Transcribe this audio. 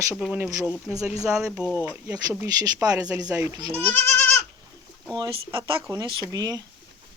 Щоб вони в жолоб не залізали, бо якщо більші шпари залізають у жолоб. Ось, а так вони собі.